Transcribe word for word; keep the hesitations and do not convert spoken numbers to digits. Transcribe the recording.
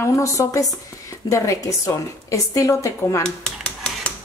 Unos sopes de requesón, estilo Tecomán.